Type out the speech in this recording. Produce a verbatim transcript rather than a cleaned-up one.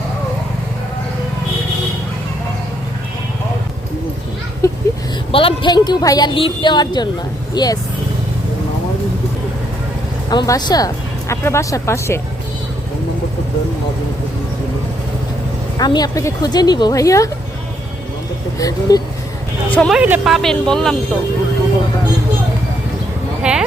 বললাম thank you ভাইয়া lift দেওয়ার জন্য। ইয়েস। আমার বাসা আপনার বাসার পাশে। আমি আপনাকে খুঁজে নিব ভাইয়া, সময় হলে পাবেন বললাম তো। হ্যাঁ।